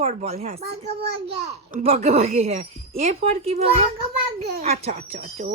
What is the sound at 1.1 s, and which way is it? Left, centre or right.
Speech, right.